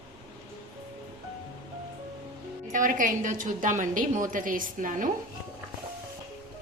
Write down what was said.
ఎంతవరకు అయిందో చూద్దామండి. మూత తీస్తున్నాను.